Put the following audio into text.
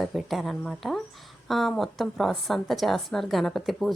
పెట్టారనమాట. మొత్తం ప్రాసెస్ అంతా చేస్తున్నారు గణపతి పూజ.